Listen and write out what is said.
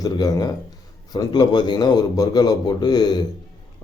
கொடுத்துருக்காங்க. ஃப்ரண்ட்டில் பார்த்தீங்கன்னா ஒரு பர்கலா போட்டு.